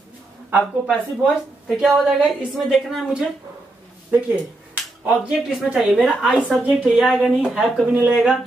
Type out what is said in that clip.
आपको passive voice. तो क्या हो जाएगा इसमें देखना है मुझे, देखिए ऑब्जेक्ट इसमें चाहिए, मेरा आई सब्जेक्ट है, ये आएगा नहीं, हैव कभी नहीं लगेगा।